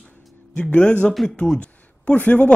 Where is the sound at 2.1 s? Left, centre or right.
Left.